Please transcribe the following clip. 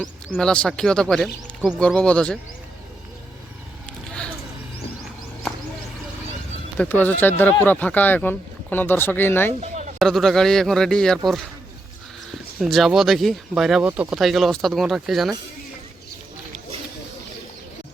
মেলার সাক্ষী হতে পারে, খুব গর্ববোধ আছে। দেখতে পাচ্ছ চারধারে পুরো ফাঁকা, এখন কোনো দর্শকই নাই। আর দুটো গাড়ি এখন রেডি, এরপর যাবো দেখি বাইরে যাবো। তো কোথায় গেল ওস্তাদগণরা কে জানে।